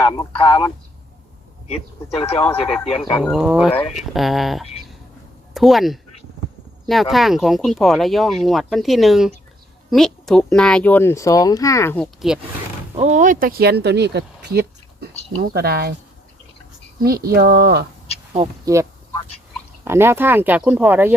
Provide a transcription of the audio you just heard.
มันคามันผิดจังเที่ยวสิได้เปลี่ยนกัน โอ้ ตัวใด ทวน แนวทางของคุณพ่อระยองงวดวันที่ 1 มิถุนายน 2567 โอ้ยตะเขียนตัวนี้ก็ผิดหนูก็ได้ มิยอ 67แนวทางจากคุณพ่อระย